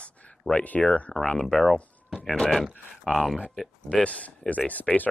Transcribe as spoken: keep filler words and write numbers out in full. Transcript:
right here around the barrel. And then um, it, this is a spacer.